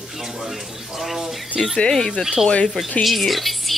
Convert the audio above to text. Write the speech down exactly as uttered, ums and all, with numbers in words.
She said he's a toy for kids.